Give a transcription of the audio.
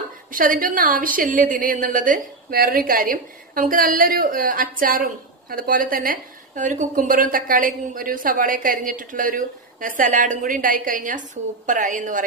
പക്ഷെ അതിന്റെ ഒന്നും ആവശ്യമില്ല ഇതിന് എന്നുള്ളത് വേറൊരു കാര്യം. നമുക്ക് നല്ലൊരു അച്ചാറും അതുപോലെ തന്നെ ഒരു കുക്കുംബറും തക്കാളിയും ഒരു സവാളയൊക്കെ അരിഞ്ഞിട്ടിട്ടുള്ള ഒരു സലാഡും കൂടി ഉണ്ടായി കഴിഞ്ഞാൽ സൂപ്പറായി എന്ന് പറയും.